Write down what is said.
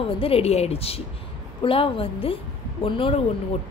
வந்து ரெடி ஆயிடுச்சு. புலாவ் வந்து ஒன்றோட ஒன்று.